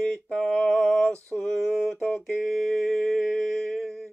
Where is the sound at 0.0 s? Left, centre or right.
Centre.